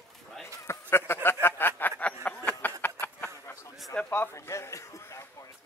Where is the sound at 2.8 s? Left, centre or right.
Left.